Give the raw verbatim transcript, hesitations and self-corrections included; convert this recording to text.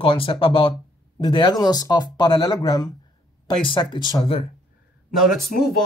Concept about the diagonals of parallelogram bisect each other. Now let's move on.